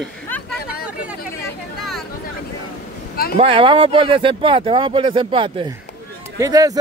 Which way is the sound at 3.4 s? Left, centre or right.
Right.